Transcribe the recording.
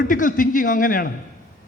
Political thinking അങ്ങനെയാണ്.